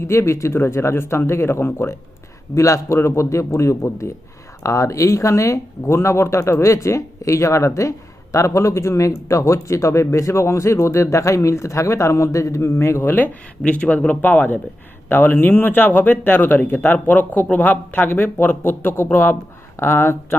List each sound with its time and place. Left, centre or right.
0.0 s speech: left
2.6 s speech: left
13.1 s speech: left